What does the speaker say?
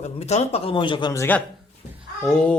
Bir tanıt bakalım oyuncaklarımızı gel. Oo.